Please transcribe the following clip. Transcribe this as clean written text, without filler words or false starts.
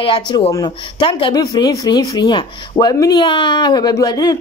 Yɛakyere wɔn no, tanka bi firi he firi he firi he a, wamini ara hwɛ baabi ɔde ne.